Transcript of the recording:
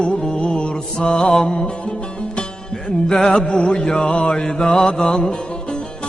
Bulursam ben de bu yayladan.